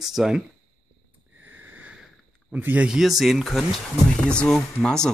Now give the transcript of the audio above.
Sein. Und wie ihr hier sehen könnt, haben wir hier so Maserung.